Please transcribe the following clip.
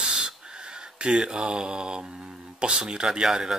Che possono irradiare.